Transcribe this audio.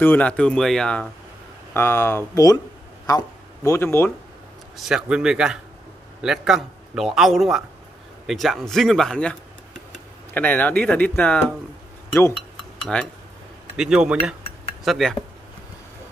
Từ là từ 14 họng 4.4 sẹc viên mega led căng đỏ au đúng không ạ? Tình trạng zin nguyên bản nhá. Cái này nó đít là đít nhôm. Đấy, đít nhôm nhá, rất đẹp.